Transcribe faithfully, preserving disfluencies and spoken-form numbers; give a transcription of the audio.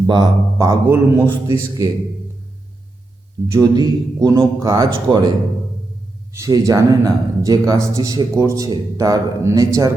বা পাগল মস্তিষ্কে যদি কোনো কাজ করে, সে জানে না যে কাজটি সে করছে তার নেচার।